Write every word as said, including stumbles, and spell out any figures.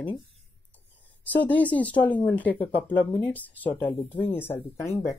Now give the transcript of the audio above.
So this installing will take a couple of minutes. So what I'll be doing is I'll be coming back.